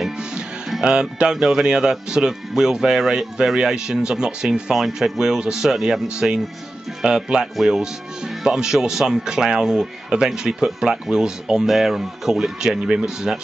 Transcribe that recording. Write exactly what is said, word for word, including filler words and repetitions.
Um, don't know of any other sort of wheel vari variations. I've not seen fine tread wheels. I certainly haven't seen uh, black wheels, but I'm sure some clown will eventually put black wheels on there and call it genuine, which is an absolute